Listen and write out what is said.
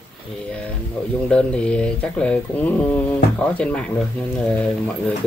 Thì nội dung đơn thì chắc là cũng có trên mạng rồi nên là mọi người.